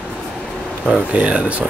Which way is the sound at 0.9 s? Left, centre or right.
Right.